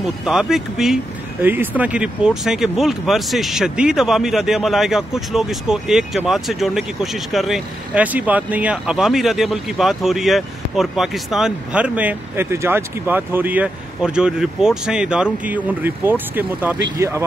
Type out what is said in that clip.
मुताबिक भी इस तरह की रिपोर्ट्स हैं कि मुल्क भर से शदीद अवामी रद्द-अमल आएगा। कुछ लोग इसको एक जमात से जोड़ने की कोशिश कर रहे हैं, ऐसी बात नहीं है। अवामी रद्द-अमल की बात हो रही है और पाकिस्तान भर में एहतजाज की बात हो रही है और जो रिपोर्ट्स हैं इदारों की, उन रिपोर्ट्स के मुताबिक ये।